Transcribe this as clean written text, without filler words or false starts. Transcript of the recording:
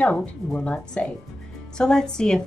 Don't, it will not save. So let's see if